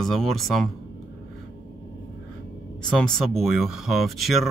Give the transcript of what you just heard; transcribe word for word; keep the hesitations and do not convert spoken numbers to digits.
Разговор сам, сам с собою. А вчера.